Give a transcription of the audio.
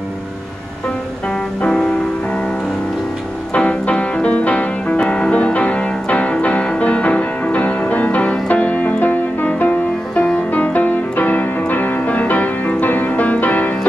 (no speech)